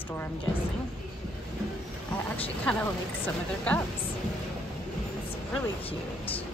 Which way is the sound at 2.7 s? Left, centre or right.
Centre.